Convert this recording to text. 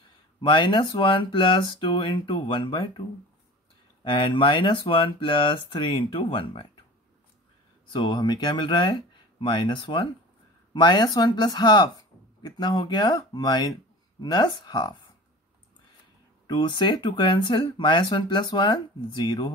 -1 plus 2 into 1 by 2 and -1 plus 3 into 1 by 2. So हमें क्या मिल रहा है? -1 -1 plus half कितना हो गया? Minus half. 2 से 2 cancel, -1 plus 1 0।